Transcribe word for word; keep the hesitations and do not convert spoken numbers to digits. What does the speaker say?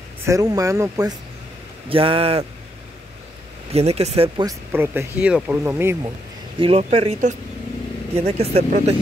Ser humano pues ya tiene que ser pues protegido por uno mismo. Y los perritos tienen que ser protegidos.